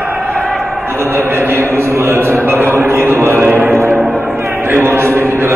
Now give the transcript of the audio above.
На татами 1 вызываются Багаутдинова Алим, Приволжский.